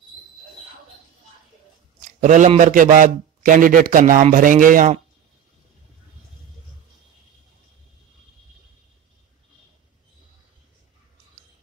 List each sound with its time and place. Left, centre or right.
2.0 s a man's voice: right